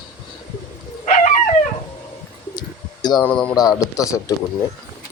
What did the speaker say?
ഇതാണ് നമ്മുടെ അടുത്ത സെറ്റ് കുഞ്ഞ്.